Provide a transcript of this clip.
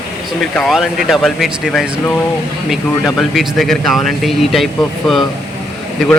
So మీరు కావాలంటే double beats డివైస్లో మీకు డబల్ బీట్స్ దగ్గర కావాలంటే ఈ టైప్ ఆఫ్ ఇది కూడా.